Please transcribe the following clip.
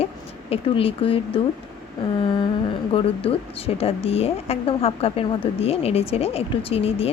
একটু লিকুইড দুধ, গরুর দুধ, সেটা দিয়ে একদম হাফ কাপের মতো দিয়ে নেড়ে চেড়ে একটু চিনি দিয়ে।